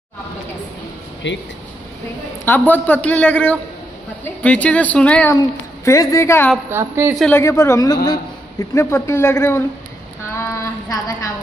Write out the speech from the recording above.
आप लोग कैसे? ठीक। आप बहुत पतले लग रहे हो। पतले? पीछे से सुना है, हम फेस देखा, आप आपके ऐसे लगे, पर हम लोग इतने पतले लग रहे हो। हाँ, ज्यादा काम।